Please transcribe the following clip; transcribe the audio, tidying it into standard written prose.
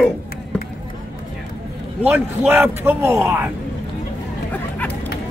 One clap, come on.